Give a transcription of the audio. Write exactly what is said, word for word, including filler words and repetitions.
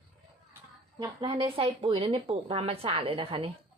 ยังไม่ได้ใส่ปุ๋ยนะนี่ปลูกธรรมชาติเลยนะคะนี่